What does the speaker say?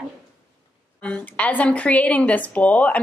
As I'm creating this bowl, I'm